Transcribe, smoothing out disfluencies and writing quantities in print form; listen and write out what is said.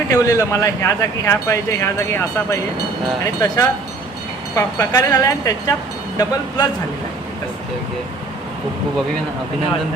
ठेवलेलं मला ह्या जागी ह्या पाहिजे, ह्या जागी असा पाहिजे आणि तशा प्रकारे झालं आणि त्यांच्या डबल प्लस झालेला आहे. ओके, खूप खूप अभिनंदन.